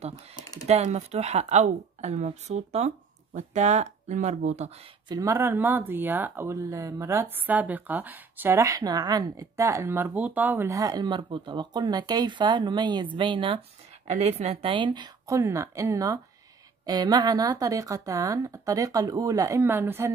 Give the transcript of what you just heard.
التاء المفتوحة أو المبسوطة والتاء المربوطة. في المرة الماضية أو المرات السابقة شرحنا عن التاء المربوطة والهاء المربوطة، وقلنا كيف نميز بين الاثنتين. قلنا إن معنا طريقتان، الطريقة الأولى إما نثني.